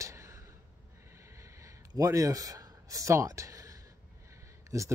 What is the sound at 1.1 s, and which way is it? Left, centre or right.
Snort, right.